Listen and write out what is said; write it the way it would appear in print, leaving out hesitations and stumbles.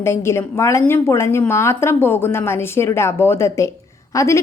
ഉണ്ടെങ്കിലും വളഞ്ഞും പുളഞ്ഞും മാത്രം പോകുന്ന മനുഷ്യരുടെ അബോധത്തെ. അതിൽ.